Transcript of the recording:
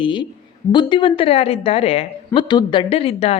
ಬುದ್ಧಿವಂತರ್ಯಾರಿದ್ದಾರೆ ಮತ್ತು ದಡ್ಡರಿದ್ದಾರೆ.